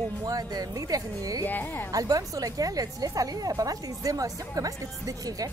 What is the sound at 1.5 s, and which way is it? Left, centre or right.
Speech, left.